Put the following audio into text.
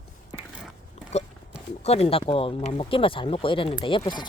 끓인다고 뭐 먹기만 잘 먹고 이랬는데 옆에서.